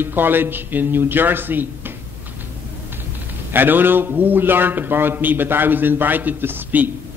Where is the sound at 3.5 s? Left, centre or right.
Right.